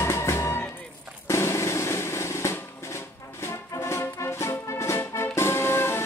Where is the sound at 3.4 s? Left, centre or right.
Left.